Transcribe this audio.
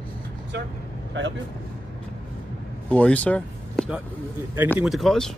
Sir, can I help you? Who are you, sir? Anything with the cause?